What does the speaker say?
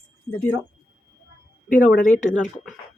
இந்த பீரோவோட ரேட்டு இதில் இருக்கும்.